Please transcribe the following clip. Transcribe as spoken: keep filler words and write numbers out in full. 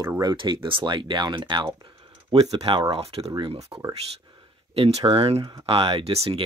To rotate this light down and out with the power off to the room, of course. In turn, I disengage.